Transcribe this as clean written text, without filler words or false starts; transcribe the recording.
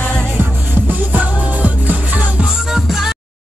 Move over, come closer.